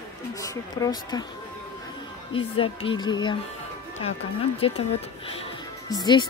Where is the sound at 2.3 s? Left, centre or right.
Centre.